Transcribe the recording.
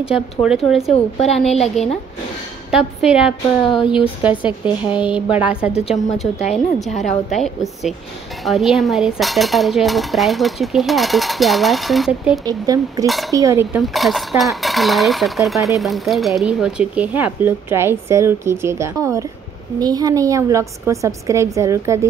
जब थोड़े थोड़े से ऊपर आने लगे ना, तब फिर आप यूज़ कर सकते हैं बड़ा सा जो चम्मच होता है ना, झारा होता है, उससे। और ये हमारे शक्करपारे जो है वो फ्राई हो चुके हैं। आप इसकी आवाज़ सुन सकते हैं, एकदम क्रिस्पी और एकदम खस्ता हमारे शक्करपारे बनकर रेडी हो चुके हैं। आप लोग ट्राई ज़रूर कीजिएगा और नेहा नैया व्लॉग्स को सब्सक्राइब ज़रूर कर दीजिए।